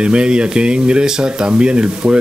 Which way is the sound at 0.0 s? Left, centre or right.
Centre.